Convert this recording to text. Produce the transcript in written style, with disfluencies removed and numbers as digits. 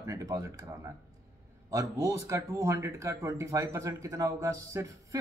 आपने डिपॉजिट कराना है और वो उसका 200 का 25% कितना होगा? सिर्फ।